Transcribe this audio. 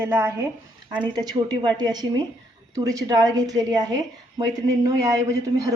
आहे आणि त्या छोटी वाटी अशी मी तुरीची डाळ घेतलेली आहे. मैत्रिणींनो, याऐवजी तुम्ही.